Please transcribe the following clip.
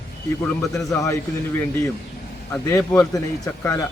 ഈ കുടുംബത്തിനെ സഹായിക്കുന്നതിന് വേണ്ടിയും അതേപോലെ തന്നെ ഈ ചക്കാല.